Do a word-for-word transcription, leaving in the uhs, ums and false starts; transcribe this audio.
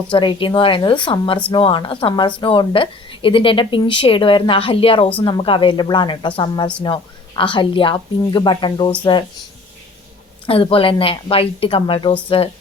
Variety എന്ന് പറയുന്നത് summer snow ആണ്. സമ്മർ സ്നോ ഉണ്ട്. ഇതിന്റെ തന്നെ പിങ്ക് ഷെയ്ഡ് വരുന്ന അഹല്യ റോസ് നമുക്ക് അവൈലബിൾ ആണ് കേട്ടോ. Summer snow, Ahalya, pink button rose, അതുപോലെ തന്നെ വൈറ്റ് കമ്മൽ റോസ്.